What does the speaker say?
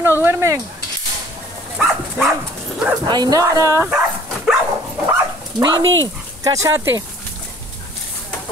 ¿No duermen? ¿Sí? Ainara. Mimi, cállate.